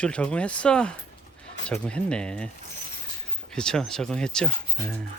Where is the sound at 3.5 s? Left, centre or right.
Centre.